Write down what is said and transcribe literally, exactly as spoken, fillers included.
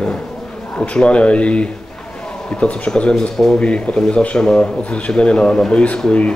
Uczulania i, i to, co przekazujemy zespołowi, potem nie zawsze ma odzwierciedlenie na, na boisku i